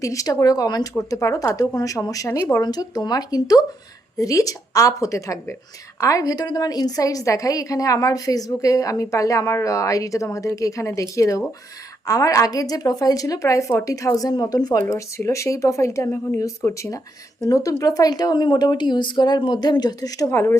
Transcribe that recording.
30টা করে কমেন্ট করতে পারো, তাতেও কোনো সমস্যা নেই, বরঞ্চ তোমার কিন্তু রিচ আপ হতে থাকবে। আর ভেতরে তোমার ইনসাইটস দেখাই, এখানে আমার ফেসবুকে আমি পারলে আমার আইডিটা তোমাদেরকে এখানে দেখিয়ে দেবো। আমার আগের যে প্রোফাইল ছিল প্রায় 40,000 মতন ফলোয়ার্স ছিল, সেই প্রোফাইলটা আমি এখন ইউজ করছি না। তো নতুন প্রোফাইলটাও আমি মোটামুটি ইউজ করার মধ্যে আমি যথেষ্ট ভালো।